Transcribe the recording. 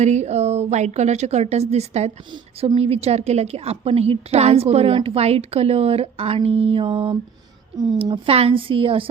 घरी व्हाईट कलरचे कर्टन्स दिसत आहेत. सो मी विचार केला की आपणही transparent white colour आणि फॅन्सी असं.